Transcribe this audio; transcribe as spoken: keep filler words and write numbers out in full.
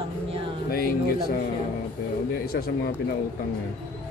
Niya. Naiinggit sa Kinulang siya. Pero isa sa mga pinautang niya.